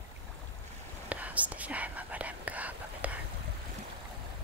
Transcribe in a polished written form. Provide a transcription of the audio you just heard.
Du darfst dich einmal bei deinem Körper bedanken.